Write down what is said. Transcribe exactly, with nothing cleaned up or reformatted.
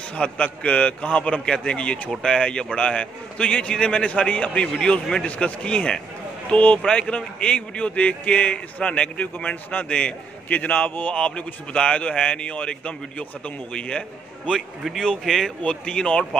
हद तक कहाँ पर हम कहते हैं कि ये छोटा है या बड़ा है। तो ये चीज़ें मैंने सारी अपनी वीडियोस में डिस्कस की हैं। तो बराए करम एक वीडियो देख के इस तरह नेगेटिव कमेंट्स ना दें कि जनाब वो आपने कुछ बताया तो है नहीं और एकदम वीडियो ख़त्म हो गई है। वो वीडियो के वो तीन और।